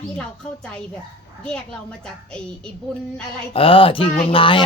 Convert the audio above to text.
ให้เราเข้าใจแบบแยกเรามาจากไอ้บุญอะไร เออที่งมงาย